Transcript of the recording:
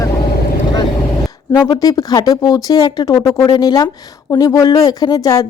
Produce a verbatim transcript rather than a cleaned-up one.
নবদ্বীপ ঘাটে পৌঁছে একটা টোটো করে নিলাম। উনি বলল এখানে যা।